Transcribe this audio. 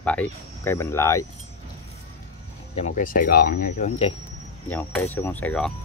7, cây Bình Lợi và một cây Sài Gòn nha chú anh chị, và một cây Sương Sài Gòn.